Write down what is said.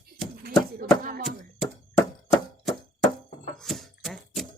แม่สิลงมาบ่ นะ